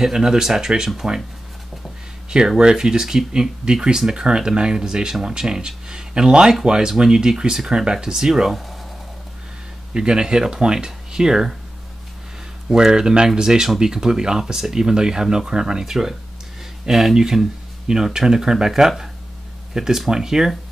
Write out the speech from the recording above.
Hit another saturation point here, where if you just keep decreasing the current, the magnetization won't change. And likewise, when you decrease the current back to zero, you're going to hit a point here where the magnetization will be completely opposite, even though you have no current running through it. And you can, turn the current back up, hit this point here.